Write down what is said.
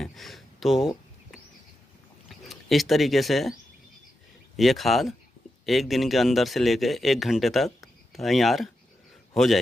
तो इस तरीके से ये खाद एक दिन के अंदर से लेके 1 घंटे तक तैयार हो जाएगी।